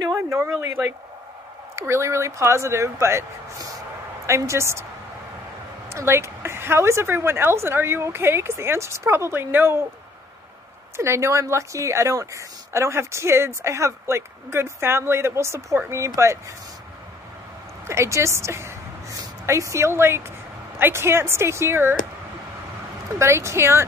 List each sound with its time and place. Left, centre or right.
0.0 s a woman's voice: right
4.3 s a woman's voice: right
5.9 s a woman's voice: right
11.0 s a woman's voice: right
17.8 s a woman's voice: right
23.1 s a woman's voice: right